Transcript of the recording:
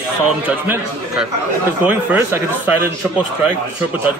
Solemn Judgment. Okay. Because going first, I could just side in triple strike, triple judgment.